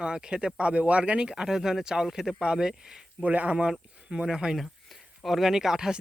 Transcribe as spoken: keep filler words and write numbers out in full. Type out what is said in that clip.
খেতে পাবে, অর্গানিক আঠাশ ধানের চাউল খেতে পাবে বলে আমার মনে হয় না। অর্গানিক আঠাশ।